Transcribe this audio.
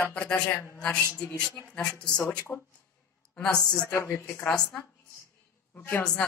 Продолжаем наш девичник, нашу тусовочку. У нас все здорово и прекрасно. Мы пьем.